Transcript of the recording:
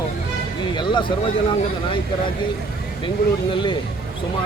ಈ ಎಲ್ಲ ಸರ್ವ ಜನಾಂಗದ ನಾಯಕರಾಗಿ ಬೆಂಗಳೂರಿನಲ್ಲಿ ಸುಮಾರು.